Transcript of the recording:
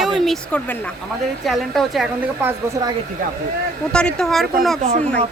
কেউই মিস করবেন না। আমাদের এই চ্যানেলটা হচ্ছে এখন থেকে 5 বছর আগে থেকে আপু। প্রতারিত হওয়ার কোনো অপশন নাই।